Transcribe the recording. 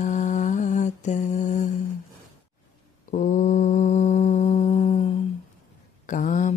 ॐ।